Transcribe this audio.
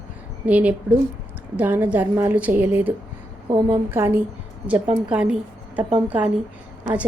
నేనెప్పుడూ దాన ధర్మాలు చేయలేదు. హోమం కానీ, జపం కానీ, తపం కానీ.